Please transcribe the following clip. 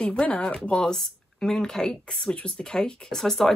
The winner was Mooncakes, which was the cake. So I started